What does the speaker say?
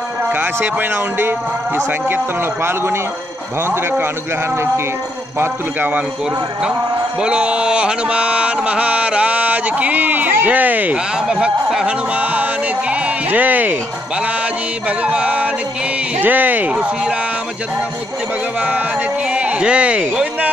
కాసేపైనా ఉండి ఈ సంకీర్తనలో పాల్గొని భగవంతుడి యొక్క అనుగ్రహానికి పాత్రులు కావాలని కోరుకుంటున్నాం. బోలో హనుమాన్ మహారాజ్ కి జై, రామ భక్త హనుమాన్ కి జై, బాలాజీ భగవాన్ కి జై, శ్రీరామచంద్రమూర్తి భగవాన్ కి జై. గోవిందా.